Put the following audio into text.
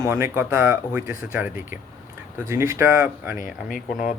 অনেক কথা হইতেছে চারিদিকে। তো জিনিসটা মানে আমি কোনো